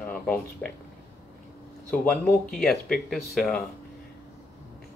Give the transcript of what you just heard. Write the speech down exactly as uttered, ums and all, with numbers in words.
uh, bounce back. So one more key aspect is uh,